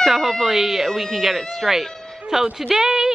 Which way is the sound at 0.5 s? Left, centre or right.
Centre.